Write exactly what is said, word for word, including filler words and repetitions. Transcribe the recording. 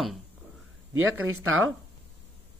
Dia kristal.